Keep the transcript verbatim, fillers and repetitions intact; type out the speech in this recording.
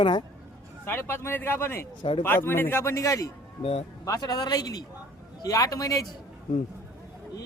नाही. साडेपाच महिन्यात गाभण आहे. पाच महिन्यात साडेपाच महिने. गाभण निघाली. बर. बासष्ट हजारला ऐकली. ही आठ महिन्याची. हम्म. ही.